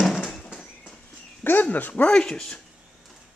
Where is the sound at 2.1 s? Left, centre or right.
Centre.